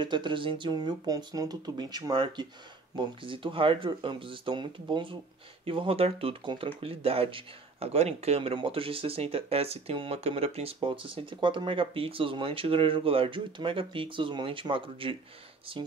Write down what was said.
Até 301 mil pontos no AnTuTu Benchmark. Bom, no quesito hardware, ambos estão muito bons e vão rodar tudo com tranquilidade. Agora em câmera, o Moto G60S tem uma câmera principal de 64 megapixels, uma lente grande angular de 8 megapixels, uma lente macro de